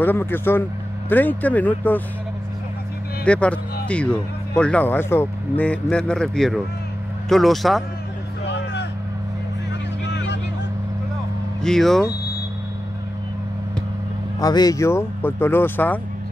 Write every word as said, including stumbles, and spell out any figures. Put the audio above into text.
Recordamos que son treinta minutos de partido por lado, a eso me, me, me refiero. Tolosa, Guido, Abello con Tolosa.